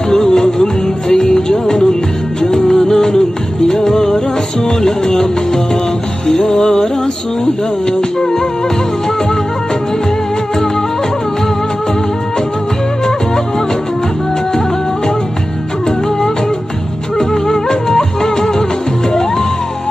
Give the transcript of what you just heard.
Ey canım, cananım, ya Resulallah, ya Resulallah.